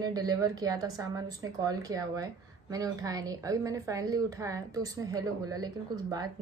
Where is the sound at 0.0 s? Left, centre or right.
Centre.